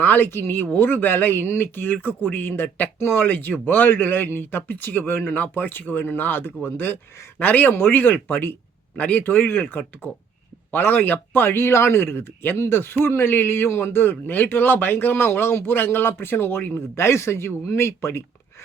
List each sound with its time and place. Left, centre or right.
0.0 s speech: left
16.9 s speech: left